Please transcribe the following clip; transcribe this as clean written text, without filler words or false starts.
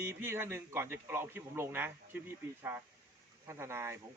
มีพี่ท่านหนึ่งก่อนจะเราเอาคลิปผมลงนะ ชื่อพี่ปีชา ท่านทนายผม